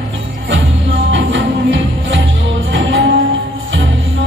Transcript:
तन्नो भूमिः प्रचोदयात्।